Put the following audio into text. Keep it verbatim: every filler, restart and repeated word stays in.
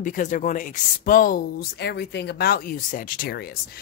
Because they're gonna expose everything about you, Sagittarius.